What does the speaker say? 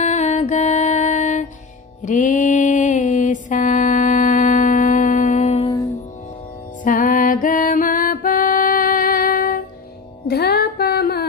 ग रे सा। सा ग म प ध प म।